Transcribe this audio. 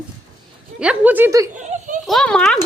এ পুচি তুই, ও মা।